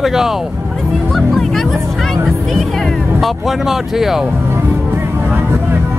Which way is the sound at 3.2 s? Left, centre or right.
Centre.